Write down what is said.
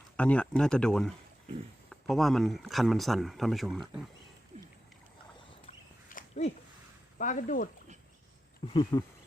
อันเนี้ยน่าจะโดน เพราะว่ามันคันมันสั่นท่านผู้ชมนะ เฮ้ย ปลากระโดด